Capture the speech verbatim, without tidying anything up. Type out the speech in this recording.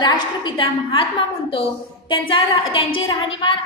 राष्ट्रपिता महात्मा म्हणतो. त्यांचा त्यांचे राहणीमान.